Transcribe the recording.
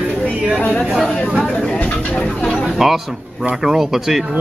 Awesome. Rock and roll. Let's eat.